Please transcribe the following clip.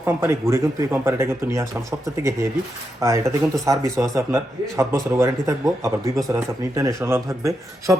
Company ঘুরে কিন্তু এই কোম্পানিটা কিন্তু নিয়ে আসলাম সবচেয়ে থেকে হেভি। এটাতে কিন্তু সার্ভিসও আছে আপনার 7 বছরের ওয়ারেন্টি থাকবো, আবার 2 বছর আছে আপনি ইন্টারন্যাশনাল থাকবে সব।